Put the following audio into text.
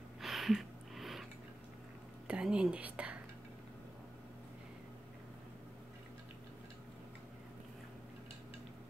残念でした。